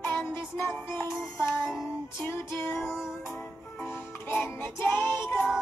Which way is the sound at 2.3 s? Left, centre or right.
Left.